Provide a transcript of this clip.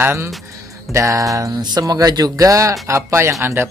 Dan semoga juga apa yang Anda